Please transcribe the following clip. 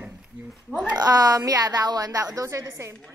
Yeah, that one. Those are the same.